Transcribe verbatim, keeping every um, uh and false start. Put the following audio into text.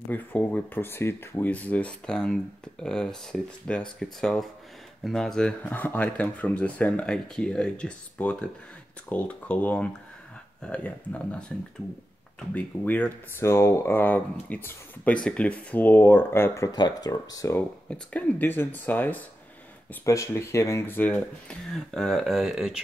Before we proceed with the stand uh, sit desk itself, another item from the same IKEA I just spotted. It's called Kollon. Uh, yeah, no, nothing too too big weird. So um, it's basically floor uh, protector. So it's kind of decent size, especially having the uh, uh,